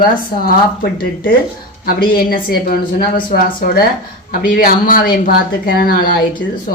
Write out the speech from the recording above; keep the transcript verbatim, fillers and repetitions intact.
சாப்பிட்டுட்டு அப்படியே என்ன செய்ய போறோம்னு சொன்னால், சுவாசோட அப்படியே அம்மாவையும் பார்த்து கிண நாள் ஆயிட்டுது. ஸோ.